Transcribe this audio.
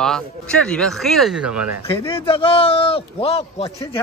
啊，这里面黑的是什么呢？黑的这个锅气。